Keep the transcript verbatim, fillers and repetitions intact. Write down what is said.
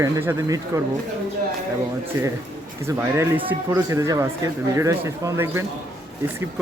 ফ্রেন্ডের সাথে মিট করব এবং হচ্ছে কিছু ভাইরাল স্ট্রিট ফুডও খেতে যাবো আজকে। তো ভিডিওটা শেষ পর্যন্ত দেখবেন, স্কিপ।